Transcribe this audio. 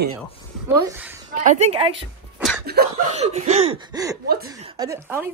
You. What? I think actually. What? I don't even.